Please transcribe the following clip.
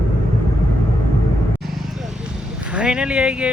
Finally આવી ગઈ.